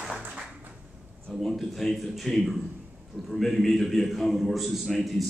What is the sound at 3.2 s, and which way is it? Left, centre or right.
A man's voice, centre.